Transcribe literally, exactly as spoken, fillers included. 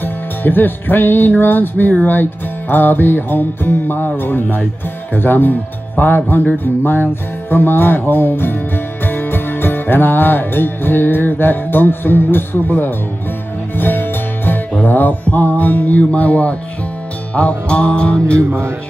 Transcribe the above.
If this train runs me right, I'll be home tomorrow night, 'cause I'm five hundred miles from my home. And I hate to hear that lonesome whistle blow. But I'll pawn you my watch, I'll pawn you my